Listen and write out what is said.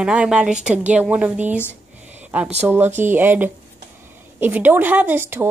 And I managed to get one of these. I'm so lucky. And if you don't have this toy,